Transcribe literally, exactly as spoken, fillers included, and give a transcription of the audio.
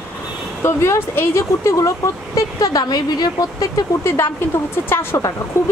তো ভিউয়ার্স, এই যে কুর্তিগুলো প্রত্যেকটা দাম, এই ভিডিওর প্রত্যেকটা কুর্তির দাম কিন্তু হচ্ছে চারশো টাকা। খুবই।